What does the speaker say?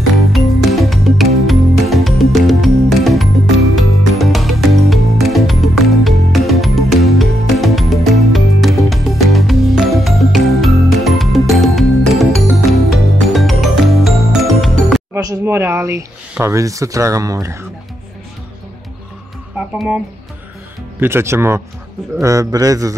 Baš uz more, ali... Pa vidi se traga mora. Da. Papamo. Pitaćemo Brezu.